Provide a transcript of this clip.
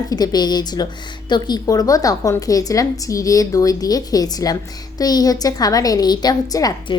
খিদে পেয়ে গিয়েছিলো। তো কি করব, তখন খেয়েছিলাম চিড়ে দই দিয়ে খেয়েছিলাম। তো এই হচ্ছে খাবার। এইটা হচ্ছে রাত্রের।